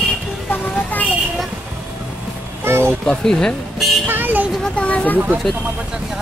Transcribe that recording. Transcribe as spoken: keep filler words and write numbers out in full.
और काफ़ी है, सभी कुछ है।